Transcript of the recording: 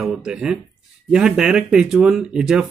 होते हैं। यह direct H1 HF।